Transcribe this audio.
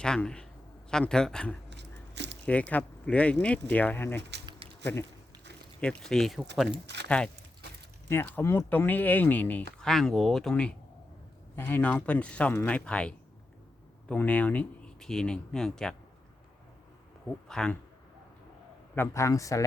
ช่างเถอะ โอเคครับ เหลืออีกนิดเดียวท่านเอง ก็เนี่ย FC ทุกคนใช่ เนี่ยเขามุดตรงนี้เองนี่ข้างโหวตรงนี้ จะให้น้องเพิ่นซ่อมไม้ไผ่ ตรงแนวนี้อีกทีหนึ่งเนื่องจาก ผุพัง ลำพังสแล